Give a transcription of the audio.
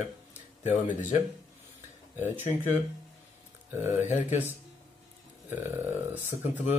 Devam edeceğim. Çünkü herkes sıkıntılı.